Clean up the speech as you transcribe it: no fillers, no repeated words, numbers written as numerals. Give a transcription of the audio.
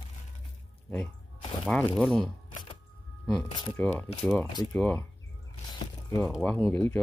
Đây, bá lửa luôn nè. Ừ, thấy chưa, thấy chưa, thấy chưa? Chưa, quá hung dữ chưa?